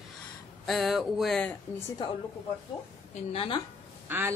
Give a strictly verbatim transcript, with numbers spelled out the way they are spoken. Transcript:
آه ونسيت أقول لكم برضو ان أنا على.